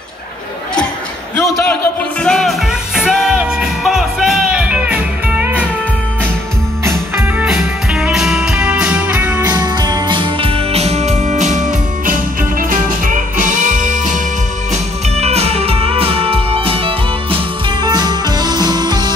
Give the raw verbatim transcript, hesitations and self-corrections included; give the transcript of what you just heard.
L'auteur-compositeur, Serge Massé!